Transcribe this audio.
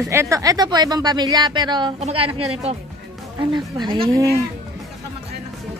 Ito po ibang pamilya, pero kamag-anak niya rin po. Anak pa rin.